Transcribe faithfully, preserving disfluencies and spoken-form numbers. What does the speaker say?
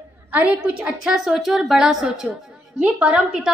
अरे कुछ अच्छा सोचो और बड़ा सोचो। ये परम पिता।